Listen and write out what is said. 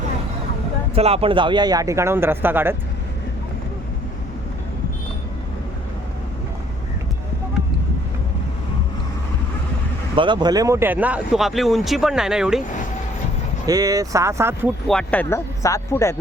चला आपण जाऊया या ठिकाणाहून रस्ता काढत. बघा भले मोठे आहेत ना, तू आपली उंची पण नाही ना एवढी. हे 6-7 फूट वाटत आहेत ना, 7 फूट आहेत.